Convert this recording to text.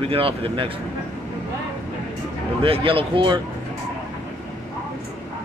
We get off at the next one. The yellow cord.